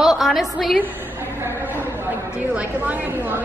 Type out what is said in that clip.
Well, honestly, like, do you like it longer? Do you want